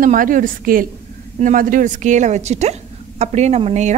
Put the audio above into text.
இந்த மாதிரி ஒரு ஸ்கேலை வச்சுட்டு அப்படியே நம்ம நேராக.